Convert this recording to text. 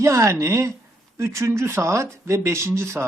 Yani 3. saat ve 5. saat.